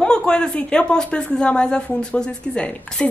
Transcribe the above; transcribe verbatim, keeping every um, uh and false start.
Uma coisa assim, eu posso pesquisar mais a fundo se vocês quiserem. Vocês